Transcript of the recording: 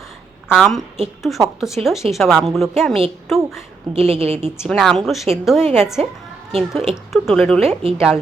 আম একটু শক্ত ছিল, সেই সব আমগুলোকে আমি একটু গেলে গেলে দিচ্ছি, মানে আমগুলো সেদ্ধ হয়ে গেছে কিন্তু একটু ডলে ডলে এই ডাল।